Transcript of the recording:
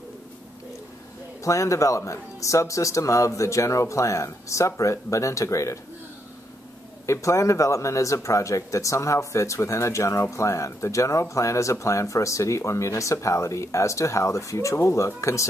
Planned development, subsystem of the general plan, separate but integrated. A planned development is a project that somehow fits within a general plan. The general plan is a plan for a city or municipality as to how the future will look.